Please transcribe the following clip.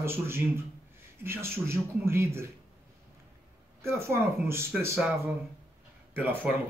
Surgindo. Ele já surgiu como líder. Pela forma como se expressava, pela forma